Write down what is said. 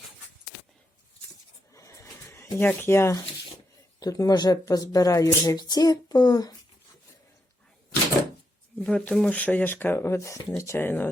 Як я тут, може, позбираю живці, бо тому що я ж от, нечайно.